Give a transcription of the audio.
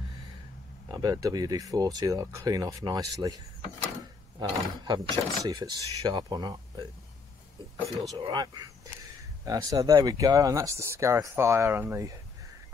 A bit of WD-40, that'll clean off nicely. Haven't checked to see if it's sharp or not, but it feels alright. So there we go, and that's the scarifier and the